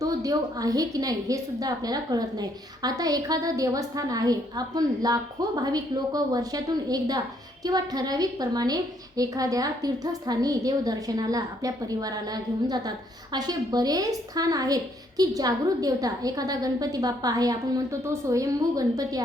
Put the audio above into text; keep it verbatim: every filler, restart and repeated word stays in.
तो देव आहे की नाही हे सुद्धा आपल्याला कळत नाही. आता एखादं देवस्थान आहे, आपण लाखो भाविक लोक वर्षातून एकदा किंवा ठराविक प्रमाणे एखाद्या तीर्थस्थानी देवदर्शनाला आपल्या परिवाराला घेऊन जातात. असे बरेच स्थान आहेत की जागृत देवता, एखादा गणपती बाप्पा आहे, आपण म्हणतो तो स्वयंभू गणपती.